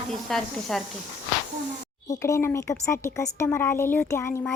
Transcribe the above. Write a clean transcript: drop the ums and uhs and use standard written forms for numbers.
ती सारखे सारखे. इकडे ना मेकअपसाठी कस्टमर आलेले होते आणि.